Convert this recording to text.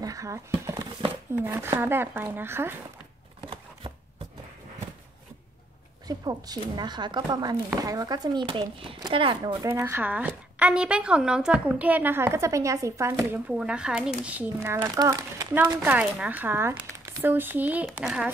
นะคะ นี่นะคะแบบไปนะคะ16 ชิ้นนะคะ ก็ประมาณ1แพ็คแล้วก็จะมีเป็นกระดาษโน้ตด้วยนะคะ อันนี้เป็นของน้องจากกรุงเทพนะคะ ก็จะเป็นยาสีฟันสีชมพูนะคะ1ชิ้นนะ แล้วก็น่องไก่นะคะซูชินะคะ